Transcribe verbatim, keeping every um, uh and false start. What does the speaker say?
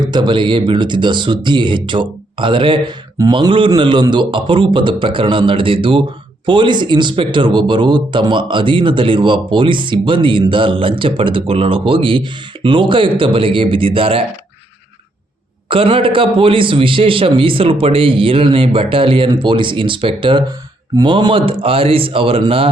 ಬಲೆಗೆ ಬೀಳುತ್ತಿದ್ದ ಸುದ್ದಿಯೇ ಹೆಚ್ಚು. ಆದರೆ ಮಂಗಳೂರಿನಲ್ಲೊಂದು ಅಪರೂಪದ ಪ್ರಕರಣ ನಡೆದಿದ್ದು, ಪೊಲೀಸ್ ಇನ್ಸ್ಪೆಕ್ಟರ್ ಒಬ್ಬರು ತಮ್ಮ ಅಧೀನದಲ್ಲಿರುವ ಪೊಲೀಸ್ ಸಿಬ್ಬಂದಿಯಿಂದ ಲಂಚ ಪಡೆದುಕೊಳ್ಳಲು ಹೋಗಿ ಲೋಕಾಯುಕ್ತ ಬಲೆಗೆ ಬಿದ್ದಿದ್ದಾರೆ. ಕರ್ನಾಟಕ ಪೊಲೀಸ್ ವಿಶೇಷ ಮೀಸಲು ಪಡೆ ಏಳನೇ battalion police inspector Mohammed Haris ಅವರನ್ನ.